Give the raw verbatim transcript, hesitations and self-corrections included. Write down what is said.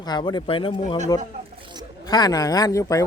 ขาบ่ได้ไปน้ำหมูครับรถ ค่าหน้างานอยู่ไป。